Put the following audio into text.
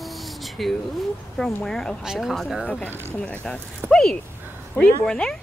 2. From where? Ohio? Chicago. Okay, something like that. Wait, were you born there?